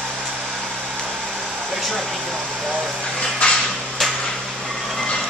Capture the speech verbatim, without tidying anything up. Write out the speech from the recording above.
Make sure I'm even on the bar.